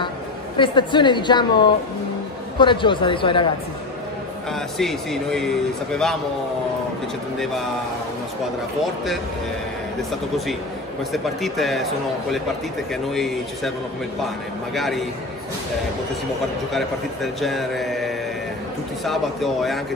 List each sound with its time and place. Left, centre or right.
0.6 s a woman's voice: centre
4.5 s a man's voice: centre
11.1 s a man's voice: centre
16.7 s a man's voice: centre